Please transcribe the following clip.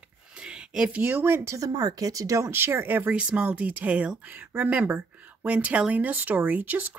If you went to the market, don't share every small detail. Remember, when telling a story, just